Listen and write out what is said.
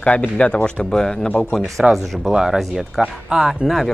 Кабель для того, чтобы на балконе сразу же была розетка, а на